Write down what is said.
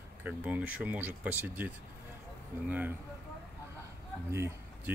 Как бы он еще может посидеть, не знаю, дней.